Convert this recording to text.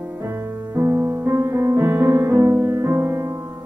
(no speech)